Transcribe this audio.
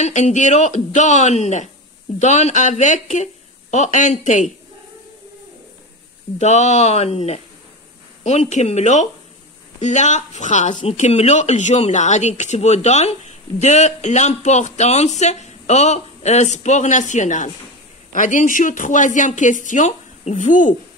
نديرو donne، donne avec ONT، donne، ونكملو la phrase، نكملو الجملة. غادي نكتبو donne de l'importance au sport national. غادي نمشيو troisième question. Vous.